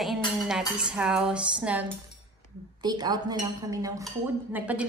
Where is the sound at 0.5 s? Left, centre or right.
Centre.